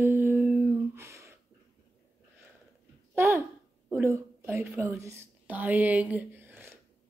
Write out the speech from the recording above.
Ah, oh no, my phone is dying.